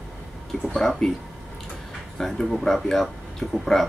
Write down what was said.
Cukup rapi. Nah, cukup rapi.